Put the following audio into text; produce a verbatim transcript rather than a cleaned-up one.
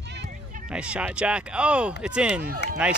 Nice shot, Jack. Oh, it's in. Nice.